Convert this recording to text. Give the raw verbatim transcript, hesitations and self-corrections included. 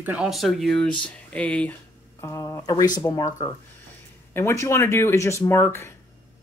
You can also use a uh, erasable marker. And what you want to do is just mark.